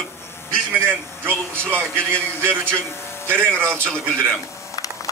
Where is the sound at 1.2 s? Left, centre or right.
Right.